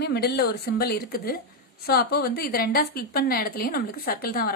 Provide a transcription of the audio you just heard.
Middle ஒரு simple இருக்குது. So அப்போ வந்து இது ரெண்டா ஸ்பிளிட் பண்ண இடத்துலையும் நம்மளுக்கு சர்க்கிள் தான் வர.